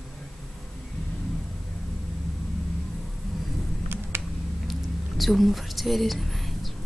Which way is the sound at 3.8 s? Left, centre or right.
Right.